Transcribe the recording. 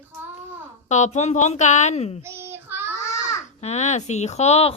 ข้อ ตอบพร้อมๆกัน สี่ข้อ สี่ข้อ